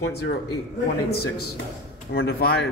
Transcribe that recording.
0.08186. And we're going to divide